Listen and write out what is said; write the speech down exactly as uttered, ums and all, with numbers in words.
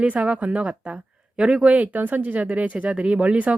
엘리사가 건너갔다. 여리고에 있던 선지자들의 제자들이 멀리서.